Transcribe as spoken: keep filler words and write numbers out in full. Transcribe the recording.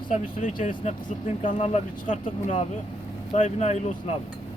Kısa bir süre içerisinde kısıtlı imkanlarla bir çıkarttık bunu abi. Sahibine hayırlı olsun abi.